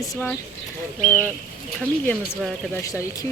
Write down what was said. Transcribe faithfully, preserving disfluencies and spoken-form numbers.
Var. Ee, kamelyamız var arkadaşlar. iki yüz.